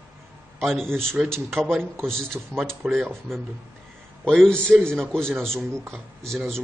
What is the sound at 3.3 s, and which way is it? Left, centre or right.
Speech, right.